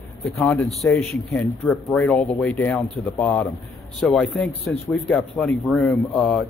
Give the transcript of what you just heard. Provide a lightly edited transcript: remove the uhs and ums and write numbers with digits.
The condensation can drip right all the way down to the bottom. So I think since we've got plenty of room